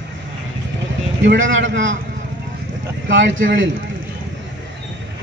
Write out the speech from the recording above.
ഇവിടെ നടന്ന കാഴ്ചകളിൽ.